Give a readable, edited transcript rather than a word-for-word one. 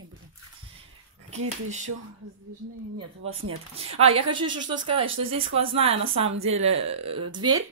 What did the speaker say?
Были. Какие-то еще раздвижные? Нет, у вас нет. А, я хочу еще что сказать, что здесь сквозная на самом деле дверь.